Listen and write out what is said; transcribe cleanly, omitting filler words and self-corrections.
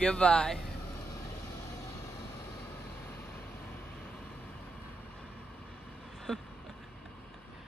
Goodbye.